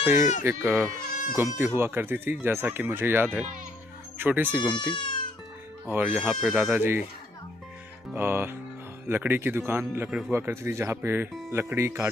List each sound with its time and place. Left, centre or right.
0.0 s speech: right
4.7 s speech: left
5.9 s speech: right
8.1 s speech: right